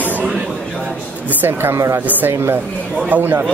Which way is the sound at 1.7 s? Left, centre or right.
Right.